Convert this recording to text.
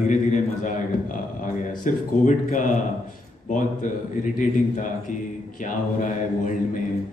धीरे धीरे मज़ा आ गया। सिर्फ कोविड का बहुत इरिटेटिंग था कि क्या हो रहा है वर्ल्ड में।